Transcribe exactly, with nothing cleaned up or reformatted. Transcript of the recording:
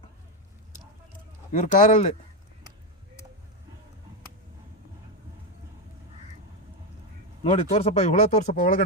ಇವ್ರ ಕಾರಲ್ಲಿ ನೋಡಿ, ತೋರ್ಸಪ್ಪ, ಈ ಹುಳ ತೋರ್ಸಪ್ಪ ಒಳಗಡೆ.